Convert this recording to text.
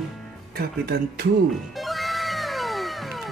Kapitan 2.